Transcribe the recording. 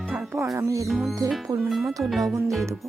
তারপর আমি এর মধ্যে পরিমাণ মতো লবণ দিয়ে দেবো।